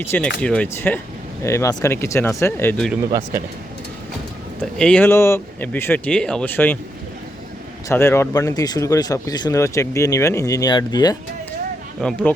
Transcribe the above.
Kitchen একটি রয়েছে, এই মাঝখানে কিচেন আছে, এই দুই রুমের মাঝখানে। তো এই হলো বিষয়টি। অবশ্যই ছাদের রড বান্ডিং থেকে শুরু করে সব কিছু সুন্দরভাবে চেক দিয়ে নেবেন ইঞ্জিনিয়ার দিয়ে, এবং ব্লক।